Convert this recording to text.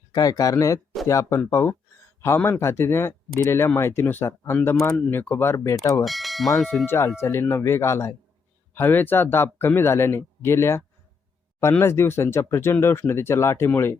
काय कारणे आहेत ते आपण पाहू. हवामान खात्याने दिलेल्या माहितीनुसार अंदमान निकोबार बेटावर मान्सूनच्या हालचालींना वेग आला आहे. हवेचा दाब कमी झाल्याने गेल्या 50 दिवसांच्या प्रचंड उष्णतेच्या लाटेमुळे.